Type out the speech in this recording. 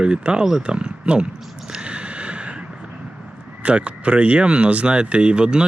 Привітали там. Ну, так приємно, знаєте, і водночас.